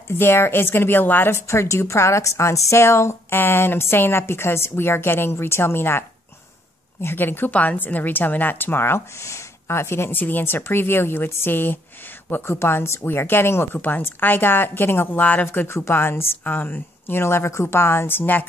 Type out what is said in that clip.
There is going to be a lot of Perdue products on sale, and I'm saying that because we are getting RetailMeNot, we are getting coupons in the RetailMeNot tomorrow. If you didn't see the insert preview, you would see what coupons we are getting, what coupons I got. Getting a lot of good coupons, Unilever coupons,